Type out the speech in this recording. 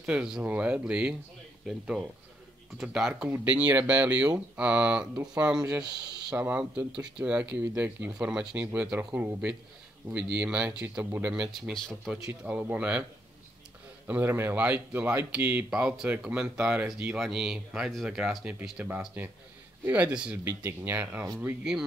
Ste zhlédli túto Darkovu denní rebéliu a dúfam, že sa vám tento štýl nejaký videek informačný bude trochu ľúbiť. Uvidíme, či to bude mať smysl točiť alebo ne. Samozrejme, lajky, palce, komentáre, zdíľaní, majte sa krásne, píšte básne, užívajte si zbytek dňa a uvidíme.